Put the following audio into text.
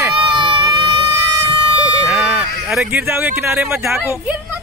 हाँ, अरे गिर जाओगे किनारे, मत झांको।